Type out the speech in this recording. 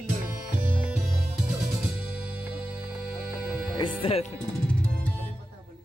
Is that?